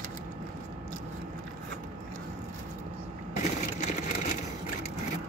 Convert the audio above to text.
(no speech)